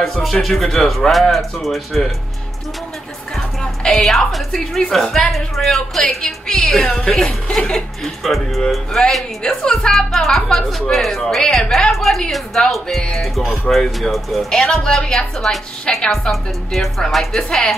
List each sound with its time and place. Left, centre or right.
0.0 s a woman's voice: centre
3.8 s a woman's voice: centre
6.0 s speech: centre
8.0 s a woman's voice: centre
14.5 s speech: centre